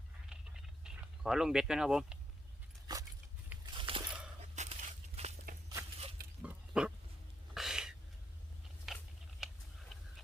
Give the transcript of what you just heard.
ขอลงเบ็ดกันครับผม